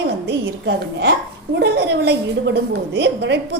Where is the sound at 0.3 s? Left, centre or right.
Right.